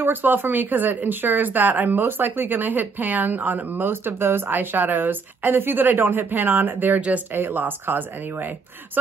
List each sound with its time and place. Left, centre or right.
0.0 s speech: right